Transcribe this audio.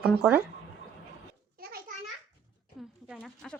করে। যায় না, আসো।